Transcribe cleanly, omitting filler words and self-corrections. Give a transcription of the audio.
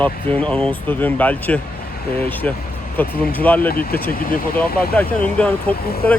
Attığın, anonsladığın, belki işte katılımcılarla birlikte çekildiğin fotoğraflar derken önünde hani topluluklara.